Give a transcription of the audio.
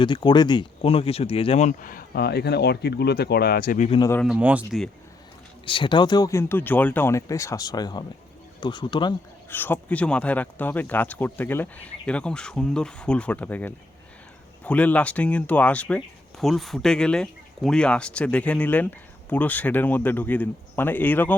যদি করে দিই কোনো কিছু দিয়ে, যেমন এখানে অর্কিডগুলোতে করা আছে বিভিন্ন ধরনের মস দিয়ে, সেটাতেও কিন্তু জলটা অনেকটাই সাশ্রয় হবে। তো সুতরাং সব কিছু মাথায় রাখতে হবে গাছ করতে গেলে, এরকম সুন্দর ফুল ফোটাতে গেলে। ফুলের লাস্টিং কিন্তু আসবে, ফুল ফুটে গেলে কুঁড়ি আসছে দেখে নিলেন, পুরো শেডের মধ্যে ঢুকিয়ে দিন, মানে এইরকম।